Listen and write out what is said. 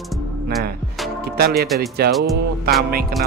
Nah, kita lihat dari jauh tameng kena.